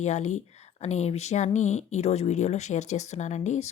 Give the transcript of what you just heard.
చేయాలి అనే విషయాన్ని ఈరోజు వీడియోలో షేర్ చేస్తున్నానండి.